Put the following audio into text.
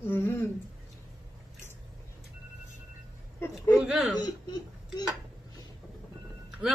Ou gen.